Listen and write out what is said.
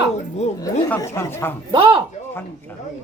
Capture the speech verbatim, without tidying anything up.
뭐, 뭐, 상, 상, 상. 나! 상.